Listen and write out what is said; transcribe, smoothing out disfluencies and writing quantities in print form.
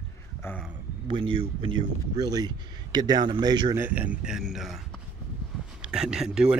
When you really get down to measuring it and doing